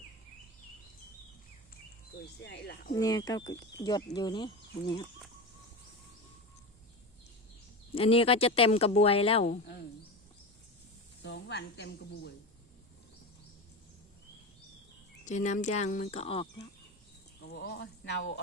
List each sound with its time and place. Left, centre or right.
2.4 s a woman's voice: left
2.9 s speech: centre
7.9 s speech: left
11.2 s a woman's voice: left
15.2 s speech: left
17.5 s a woman's voice: left